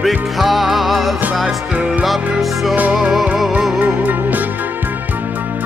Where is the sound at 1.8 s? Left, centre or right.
Centre.